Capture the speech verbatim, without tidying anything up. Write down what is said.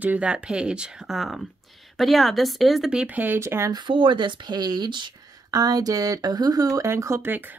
Do that page. Um, but yeah, this is the B page, and for this page, I did Ohuhu and Copic.